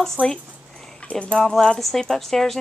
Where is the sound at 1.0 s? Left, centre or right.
Left.